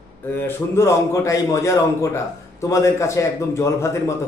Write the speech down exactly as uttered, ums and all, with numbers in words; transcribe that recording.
সুন্দর অঙ্কটা, এই মজার অঙ্কটা তোমাদের কাছে একদম জলভাতের মতো।